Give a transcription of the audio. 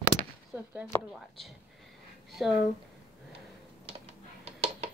So if you guys want to watch. So.